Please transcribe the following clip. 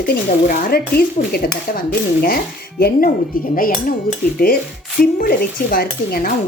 நீங்கள் ஒரு அரை டீஸ்பூன் கிட்டத்தட்ட வந்து நீங்கள் எண்ணெய் ஊற்றிக்கோங்க. எண்ணெய் ஊற்றிட்டு சிம்மில் வச்சு வறுத்தீங்கன்னா.